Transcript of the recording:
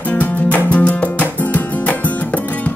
(no speech)